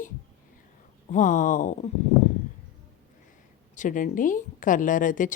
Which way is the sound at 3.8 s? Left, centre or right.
Left.